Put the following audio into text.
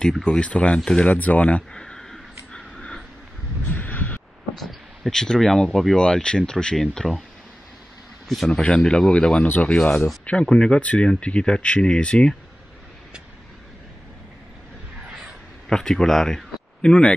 Tipico ristorante della zona. E ci troviamo proprio al centro centro. Qui stanno facendo i lavori da quando sono arrivato. C'è anche un negozio di antichità cinesi particolare. E non è